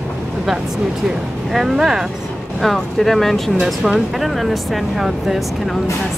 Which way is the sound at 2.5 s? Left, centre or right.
Centre.